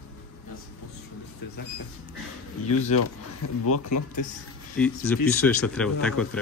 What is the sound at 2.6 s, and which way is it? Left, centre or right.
Speech, left.